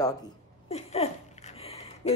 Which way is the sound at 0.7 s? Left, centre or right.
Left.